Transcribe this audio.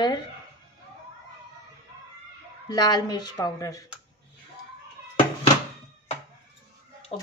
लाल मिर्च पाउडर।